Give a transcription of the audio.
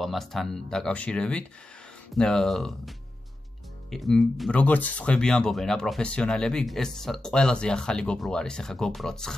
მასთან დაკავშირებით. როგორც სხვები ამბობენ რა, პროფესიონალები, ეს ყველაზე ახალი GoPro არის ეხა GoPro.